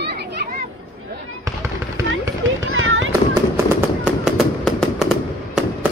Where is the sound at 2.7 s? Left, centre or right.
Right.